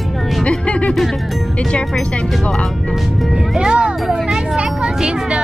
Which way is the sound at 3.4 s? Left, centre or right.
Right.